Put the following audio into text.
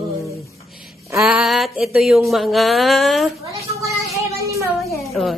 At ito yung mga Wala pang ko lang ewan ni Mama siya. Oh,